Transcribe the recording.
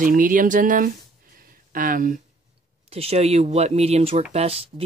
Mediums in them to show you what mediums work best.